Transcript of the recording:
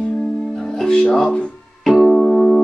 and F sharp.